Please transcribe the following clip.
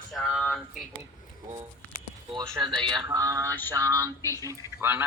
శాంతిః ఓషధయః శాంతిః. వన.